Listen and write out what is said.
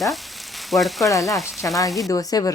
ಒಡ್ಕೊಳ್ಳಲ್ಲ, ಅಷ್ಟು ಚೆನ್ನಾಗಿ ದೋಸೆ ಬರುತ್ತೆ.